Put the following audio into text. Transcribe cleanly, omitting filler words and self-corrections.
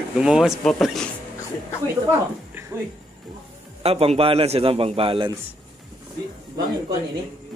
Gumawas po to. Uy, ito pa. Uy. Ah, pang balance ito, pang balance. Bangin ko ini.